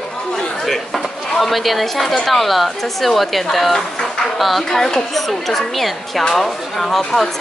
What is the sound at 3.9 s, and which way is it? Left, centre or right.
Music, centre.